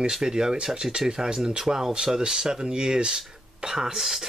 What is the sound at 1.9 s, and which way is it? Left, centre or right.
Speech, right.